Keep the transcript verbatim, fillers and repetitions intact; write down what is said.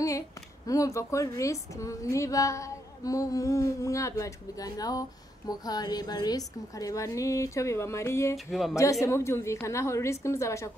Mwumva ko risk, niba mu- mu- mwabanje kubiganiraho, mukareba risk, mukareba n'icyo bibamariye, Icyo bibamariye. Byose mubyumvikanaho, risk muzabasha.